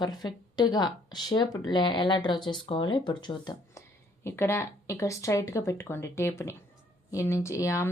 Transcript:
పర్ఫెక్ట్గా షేప్ ఎలా డ్రా చేసుకోవాలో ఇప్పుడు చూద్దాం. ఇక్కడ స్ట్రైట్గా పెట్టుకోండి టేప్ని. ఈ నుంచి ఈ ఆమ్.